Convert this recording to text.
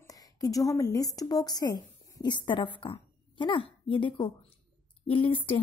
कि जो हमें लिस्ट बॉक्स है इस तरफ का है ना, ये देखो ये लिस्ट है।